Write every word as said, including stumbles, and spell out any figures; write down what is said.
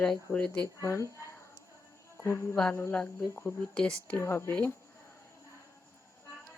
Try করে দেখুন, খুবই ভালো লাগবে, খুবই টেস্টি হবে।